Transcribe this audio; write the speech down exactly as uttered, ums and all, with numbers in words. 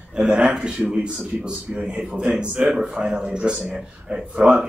And then after two weeks of people spewing hateful things, then we're finally addressing it. Right? For a lot of